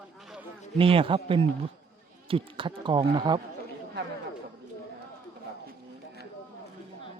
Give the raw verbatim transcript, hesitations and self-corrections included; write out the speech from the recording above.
เนี่ยครับเป็น จุดคัดกรองนะครับ สวัสดีทุกท่านนะครับ สวัสดีนะฮะสำหรับคลิปนี้นะฮะ